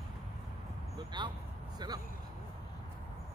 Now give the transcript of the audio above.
Look out. Set up.